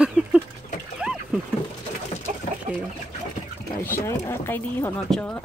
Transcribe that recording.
Ok. Pais saib qaib dib hauv no tso.